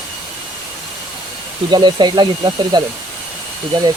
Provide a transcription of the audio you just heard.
तुझ्या लेफ्ट साईडला घेतलास तरी चालेल, तुझ्या लेफ्ट.